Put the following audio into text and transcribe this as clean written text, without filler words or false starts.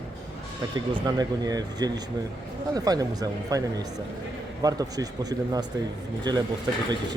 Takiego znanego nie widzieliśmy, ale fajne muzeum, fajne miejsce. Warto przyjść po 17 w niedzielę, bo wtedy wejdzie się.